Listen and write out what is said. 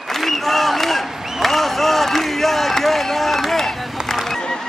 Îmralı azadiya gelane.